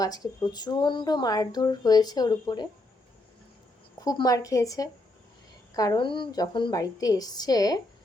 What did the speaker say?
আজকে প্রচণ্ড মারধর হয়েছে ওর উপরে, খুব মার খেয়েছে। কারণ যখন বাড়িতে এসছে।